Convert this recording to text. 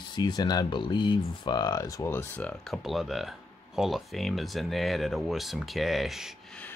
Season, I believe, as well as a couple other Hall of Famers in there that are worth some cash.